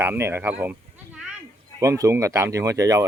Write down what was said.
3 นี่แหละครับผม ความสูงก็ตามที่หัวใจเยา